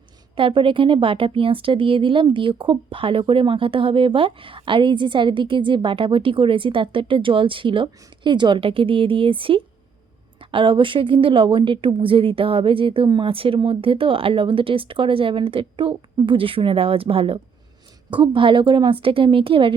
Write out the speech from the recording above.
তারপর এখানে বাটা পেঁয়াজটা দিয়ে দিলাম, দিয়ে খুব ভালো করে মাখাতে হবে এবার। আর এই যে চারিদিকে যে বাটাবাটি করেছি তার তো একটা জল ছিল, সেই জলটাকে দিয়ে দিয়েছি। আর অবশ্যই কিন্তু লবণটা একটু বুঝে দিতে হবে, যেহেতু মাছের মধ্যে তো আর লবণ তো টেস্ট করা যাবে না, তো একটু বুঝে শুনে দেওয়া ভালো। খুব ভালো করে মাছটাকে মেখে এবার।